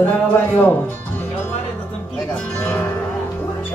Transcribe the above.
תודה רבה ליאור. רגע.